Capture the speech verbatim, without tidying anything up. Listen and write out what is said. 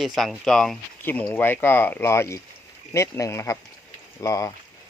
ที่สั่งจองขี้หมูไว้ก็รออีกนิดหนึ่งนะครับ รอ